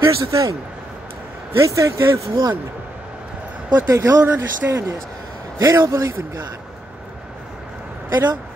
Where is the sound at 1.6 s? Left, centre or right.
Right.